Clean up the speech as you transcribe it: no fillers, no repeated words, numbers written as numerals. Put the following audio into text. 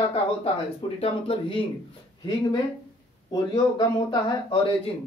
का होता है। स्पोटिटा मतलब हींग, हींग में ओलियोगम होता है और रेजिन।